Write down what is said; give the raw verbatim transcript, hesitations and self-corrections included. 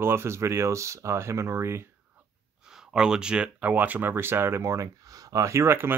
I love his videos. Uh, him and Marie are legit. I watch them every Saturday morning. Uh, he recommends.